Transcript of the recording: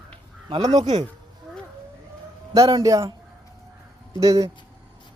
നല്ല നോക്ക്. ഇതാരാ വണ്ടിയാ? ഇതേത്?